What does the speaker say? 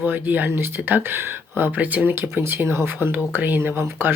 Діяльності, так, працівники Пенсійного фонду України вам вкажуть.